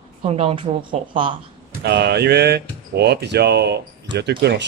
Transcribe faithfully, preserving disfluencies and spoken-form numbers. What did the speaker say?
碰撞出火花。呃，因为我比较比较对各种。